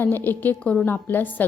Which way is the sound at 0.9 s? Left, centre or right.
Left.